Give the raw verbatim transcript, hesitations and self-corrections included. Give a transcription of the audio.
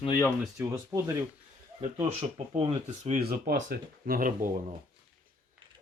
Наявності у господарів для того, щоб поповнити свої запаси награбованого.